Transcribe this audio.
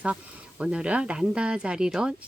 오늘은 란다 자리로.